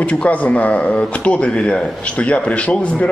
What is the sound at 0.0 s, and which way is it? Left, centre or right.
Speech, left.